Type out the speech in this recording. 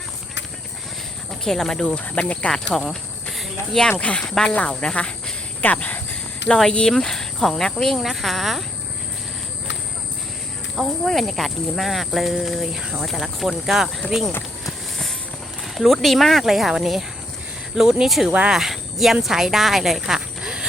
โอเคเรามาดูบรรยากาศของ เยี่ยมค่ะ บ้านเหล่านะคะ กับ รอยยิ้มของนักวิ่งนะคะ โอ้ยบรรยากาศดีมากเลยอ๋อแต่ละคนก็วิ่ง route ดีมากเลยค่ะวันนี้ route นี่ถือว่าเยี่ยมใช้ได้เลยค่ะ